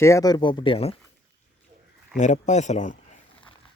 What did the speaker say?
ചെയ്യാത്ത ഒരു പ്രോപ്പർട്ടിയാണ്. നിരപ്പായ സ്ഥലമാണ്.